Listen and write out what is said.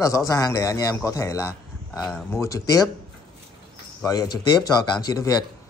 Là rõ ràng để anh em có thể là mua trực tiếp, gọi điện trực tiếp cho Cám Chim Đất Việt.